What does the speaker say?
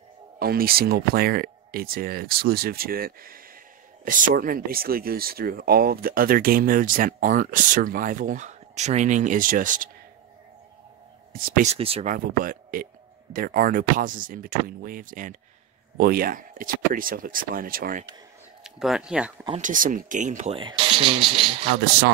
Only single player, it's exclusive to it. Assortment basically goes through all of the other game modes that aren't survival. Training is just, it's basically survival, but there are no pauses in between waves, and, well, yeah, it's pretty self-explanatory. But, yeah, onto some gameplay. Change how the song.